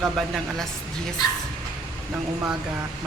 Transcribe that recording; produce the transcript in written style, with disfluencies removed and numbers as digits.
Bandang alas 10 ng umaga.